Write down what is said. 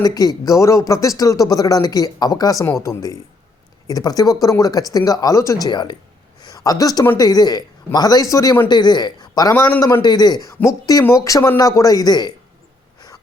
గౌరవ ప్రతిష్టలతో బతకడానికి అవకాశం అవుతుంది. ఇది ప్రతి ఒక్కరూ కూడా ఖచ్చితంగా ఆలోచన చేయాలి. అదృష్టం అంటే ఇదే, మహదైశ్వర్యం అంటే ఇదే, పరమానందం అంటే ఇదే, ముక్తి మోక్షమన్నా కూడా ఇదే.